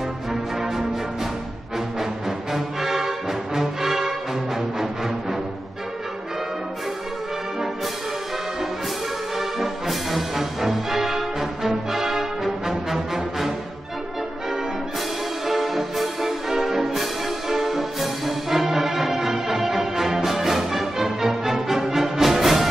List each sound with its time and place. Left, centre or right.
0.3 s music: centre
2.0 s music: centre
9.4 s music: centre
15.4 s music: centre